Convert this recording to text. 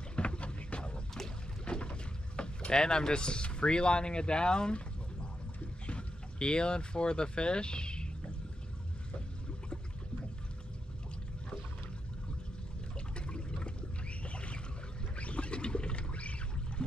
Then I'm just freelining it down, feeling for the fish.